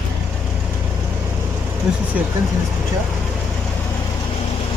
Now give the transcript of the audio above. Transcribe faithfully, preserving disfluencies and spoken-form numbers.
No sé si alcancen a escuchar.